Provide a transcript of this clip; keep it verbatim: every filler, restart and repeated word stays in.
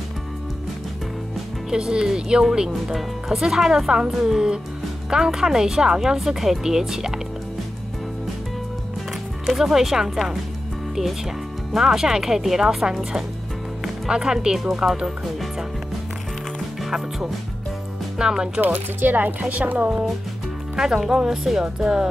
就是幽灵的。可是它的房子刚刚看了一下，好像是可以叠起来的，就是会像这样叠起来，然后好像也可以叠到三层，要看叠多高都可以，这样还不错。那我们就直接来开箱喽。它总共是有这。